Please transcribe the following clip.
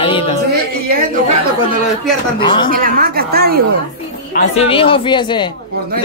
Sí, y es enojado cuando lo despiertan, digo. En la hamaca está, digo. Así dijo, fíjese.